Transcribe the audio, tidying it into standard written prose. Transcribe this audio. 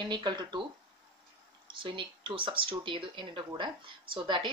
N equal to 2. So ഇനി 2 substitute ചെയ്തു എന്നിന്റെ കൂടെ. So that.